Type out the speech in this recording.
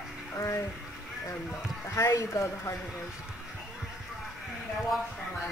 I am not. The higher you go, the harder it is.